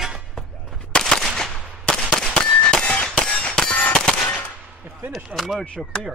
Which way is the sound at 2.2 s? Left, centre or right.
Left.